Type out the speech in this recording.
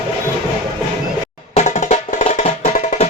(no speech)